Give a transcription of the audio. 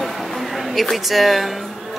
If it's